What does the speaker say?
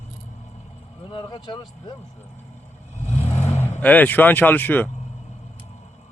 Ön arka çalıştı değil mi şu an? Evet, şu an çalışıyor.